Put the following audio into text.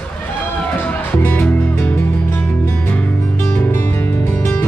(no speech)